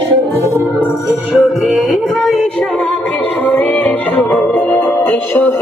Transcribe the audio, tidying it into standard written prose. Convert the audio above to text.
এসো হে বৈশাখ, এসো এসো এসো।